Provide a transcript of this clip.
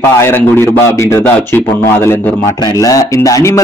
1000 கோடி ரூபாய் அப்படின்றத அச்சீவ் பண்ணும். அதுல எந்த ஒரு மாற்றம் இல்ல. இந்த அனிமல்.